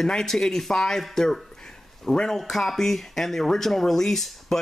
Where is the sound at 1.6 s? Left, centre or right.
Centre.